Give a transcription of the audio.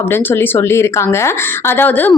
அப்படின்னு சொல்லியிருக்காங்க. அதாவது